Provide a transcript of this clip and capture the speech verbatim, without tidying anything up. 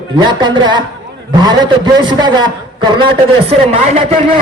ಯಾಕಂದ್ರ ಭಾರತ ದೇಶದಾಗ ಕರ್ನಾಟಕದ ಹೆಸರು ಮಾಡ್ಲತ್ತೀರಿ ನೀವು.